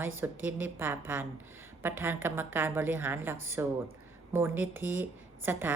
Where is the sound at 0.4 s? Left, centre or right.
Centre.